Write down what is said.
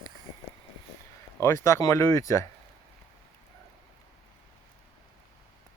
Ось так малюється.